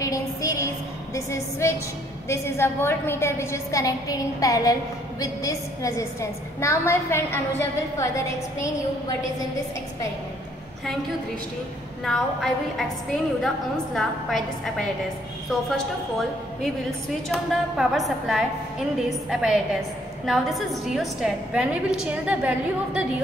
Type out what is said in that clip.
In series. This is switch. This is a voltmeter which is connected in parallel with this resistance. Now my friend Anuja will further explain you what is in this experiment. Thank you, Drishti. Now I will explain you the Ohm's law by this apparatus. So first of all, we will switch on the power supply in this apparatus. Now this is rheostat. When we will change the value of the